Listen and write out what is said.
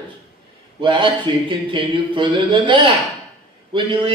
Well, actually, it continued further than that. When you read